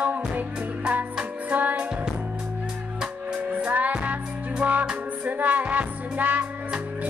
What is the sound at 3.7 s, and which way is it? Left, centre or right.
Music, right.